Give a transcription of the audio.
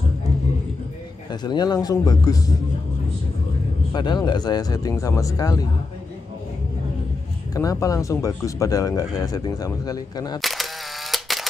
Hasilnya langsung bagus. Padahal nggak saya setting sama sekali. Kenapa langsung bagus padahal nggak saya setting sama sekali? Karena